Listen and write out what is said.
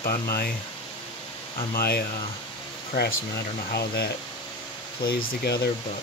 On my Craftsman. I don't know how that plays together, but.